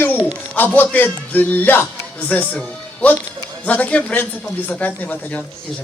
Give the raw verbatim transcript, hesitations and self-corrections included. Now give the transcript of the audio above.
У, або ти для З С У. От за таким принципом лісапетний батальйон і живе.